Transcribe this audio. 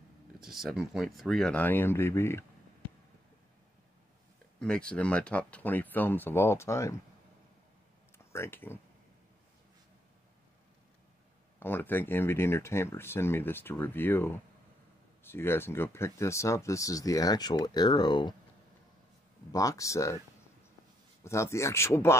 It's a 7.3 on IMDb. Makes it in my top 20 films of all time ranking. I want to thank MVD Entertainment for sending me this to review, so you guys can go pick this up. This is the actual Arrow box set without the actual box.